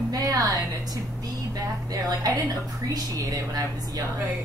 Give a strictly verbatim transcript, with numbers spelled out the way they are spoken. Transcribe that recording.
Man, to be back there, like I didn't appreciate it when I was young. Right.